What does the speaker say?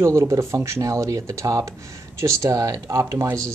A little bit of functionality at the top, just optimizes.